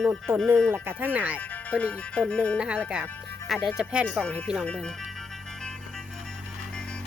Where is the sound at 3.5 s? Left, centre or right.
Centre.